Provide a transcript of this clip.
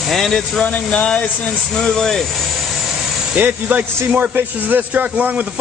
And it's running nice and smoothly. If you'd like to see more pictures of this truck along with the